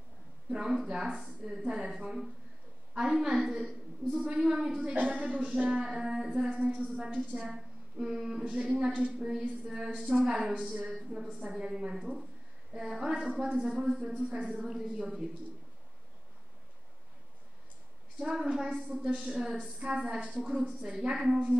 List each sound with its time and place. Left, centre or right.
0.5 s a woman's voice: centre
5.0 s a woman's voice: right; by 6.3 s centre
6.3 s a woman's voice: centre
11.9 s a woman's voice: centre; by 14.7 s right
14.7 s a woman's voice: centre
18.2 s a woman's voice: centre